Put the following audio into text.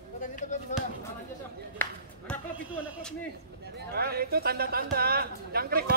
Anak klub itu, anak klub nih. Nah, itu tanda-tanda jangkrik.